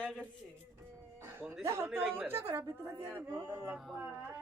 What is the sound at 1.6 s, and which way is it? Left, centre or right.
A woman's voice, right.